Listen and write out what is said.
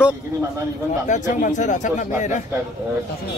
Matachang mancha ra·chakna am·enga.